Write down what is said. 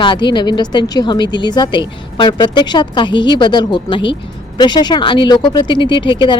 आधी नवीन रस्त्यांची हमी दिली जाते, पण प्रत्यक्षात काहीही बदल होत नाही. प्रशासन आणि लोकप्रतिनिधी ठेकेदार.